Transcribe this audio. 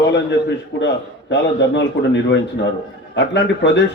కావాలని చెప్పేసి కూడా చాలా ధర్నాలు కూడా నిర్వహించినారు. అట్లాంటి ప్రదేశం.